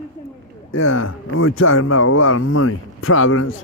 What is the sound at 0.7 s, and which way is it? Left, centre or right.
Speech, left.